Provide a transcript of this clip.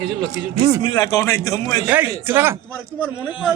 বিসমিল্লাহ কও নাই তো। এই, তোমার মনে।